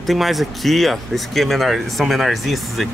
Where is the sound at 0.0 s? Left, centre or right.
Centre.